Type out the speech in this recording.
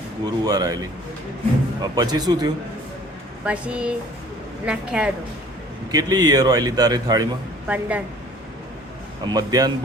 ગુરુવાર આવેલી. પછી શું થયું? પછી નાખ્યા હતો. કેટલી ઈયરો આવેલી તારી થાળીમાં? 15. મધ્યાહન.